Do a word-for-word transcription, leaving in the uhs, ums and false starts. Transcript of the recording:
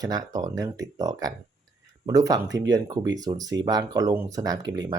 ชนะต่อเนื่องติดต่อกัน มาดูฝั่งทีมเยือนคูบิศูนย์สี่บ้างก็ลงสนามเกมลีกมา